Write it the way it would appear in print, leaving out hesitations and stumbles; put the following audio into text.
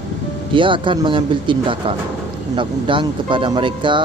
Dia akan mengambil tindakan undang-undang kepada mereka.